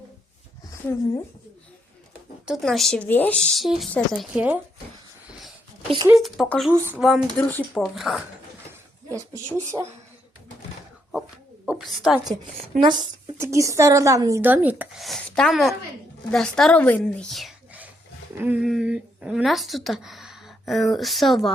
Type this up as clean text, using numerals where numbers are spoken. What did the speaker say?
Угу. Тут наші вещи, все таке. Пішли, покажу вам другий поверх. Я спущуся. Оп, оп, кстати, у нас такий стародавній домик. Там, да, старовинний. У нас тут сова.